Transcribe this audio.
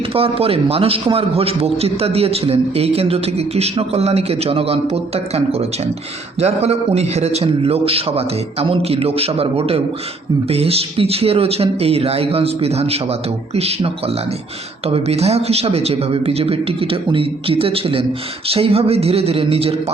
পাওয়ার পরে মানস কুমার ঘোষ বক্তৃতা দিয়েছিলেন, এই কেন্দ্র থেকে কৃষ্ণ কল্যাণীকে জনগণ প্রত্যাখ্যান করেছেন, যার ফলে উনি হেরেছেন লোকসভাতে। এমনকি লোকসভার ভোটেও বেশ পিছিয়ে রয়েছেন এই রায়গঞ্জ বিধানসভাতেও কৃষ্ণ কল্যাণী। তবে বিধায়ক হিসাবে যেভাবে বিজেপির টিকিটে উনি জিতেছিলেন, সেইভাবেই ধীরে ধীরে নিজের